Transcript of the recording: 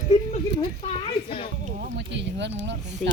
กินมากินเผ็ดตาย โอ้ มาจี่เฮือนมึงเนาะ